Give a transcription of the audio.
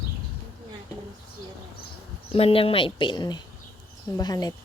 มันยังไม่เป็นนี่ มันบ่ทันได้